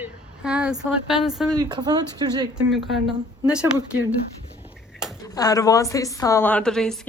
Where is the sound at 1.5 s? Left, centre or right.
Centre.